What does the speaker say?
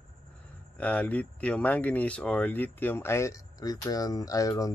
Lithium manganese or lithium iron.